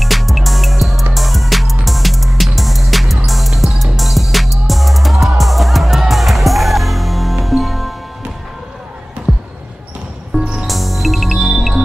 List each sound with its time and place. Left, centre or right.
0.0 s music: centre
9.3 s basketball bounce: centre
10.4 s music: centre
10.7 s music: centre